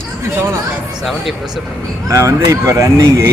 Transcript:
70 plus. நான் வந்து இப்போ ரன்னிங்.